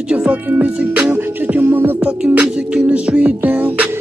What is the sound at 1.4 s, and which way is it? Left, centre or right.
Music, right.